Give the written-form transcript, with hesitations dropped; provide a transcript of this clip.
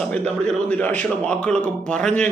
സമയത്ത് നമ്മൾ ചിലപ്പോൾ നിരാശയുടെ വാക്കുകളൊക്കെ പറഞ്ഞ്.